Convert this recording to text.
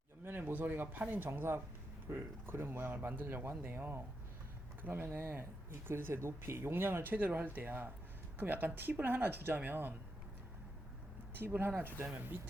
옆면의 모서리가 8인 정사각을 그릇 모양을 만들려고 한대요. 그러면은 이 그릇의 높이, 용량을 최대로 할 때야. 그럼 약간 팁을 하나 주자면 밑에.